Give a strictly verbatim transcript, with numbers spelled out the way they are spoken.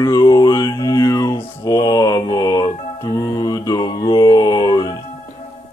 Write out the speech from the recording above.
You farmer through the road.